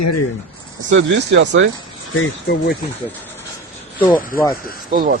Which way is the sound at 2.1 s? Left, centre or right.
Left.